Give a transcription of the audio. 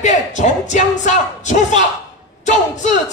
变从江上出发，众志。